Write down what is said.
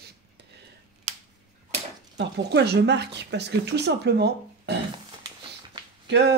Alors pourquoi je marque? Parce que tout simplement que